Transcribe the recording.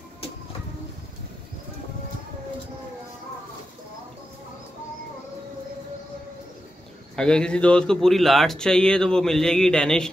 अगर किसी दोस्त को पूरी लाट चाहिए तो वो मिल जाएगी। डैनिश।